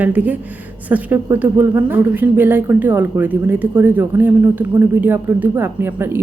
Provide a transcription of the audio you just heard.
চ্যানেলটিকে সাবস্ক্রাইব করতে ভুলবেন না, নোটিফিকেশন বেল আইকনটি অল করে দিবেন। এতে করে যখনই আমি নতুন কোনো ভিডিও আপলোড দিব আপনি আপনার